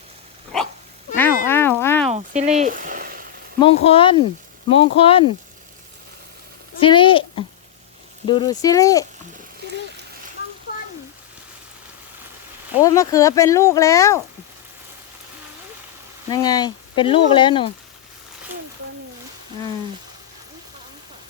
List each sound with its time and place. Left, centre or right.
1.5 s a sound: centre
2.1 s frying: centre
3.6 s speech: centre
6.7 s a child's voice: centre
12.8 s speech: centre
16.3 s speech: centre